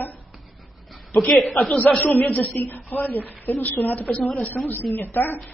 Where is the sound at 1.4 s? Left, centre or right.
Centre.